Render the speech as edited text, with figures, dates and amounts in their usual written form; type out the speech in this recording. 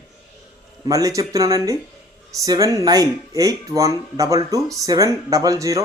మళ్ళీ చెప్తున్నానండి, 798122700.